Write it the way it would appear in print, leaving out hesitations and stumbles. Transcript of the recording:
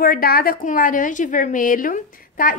Bordada com laranja e vermelho, tá?